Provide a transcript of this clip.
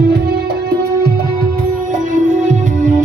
(no speech)